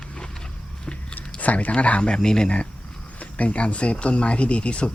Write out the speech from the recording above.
ใส่ไปทั้งกระถางแบบนี้เลยนะ เป็นการ save ต้นไม้ที่ดีที่สุด